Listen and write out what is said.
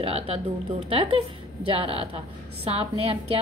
रहा था, दूर दूर तक जा रहा था। सांप ने अब क्या